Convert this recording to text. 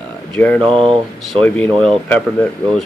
Geraniol, soybean oil, peppermint, rose.